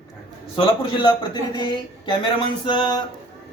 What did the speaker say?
सोलापूर जिल्हा प्रतिनिधी कॅमेरामनसह.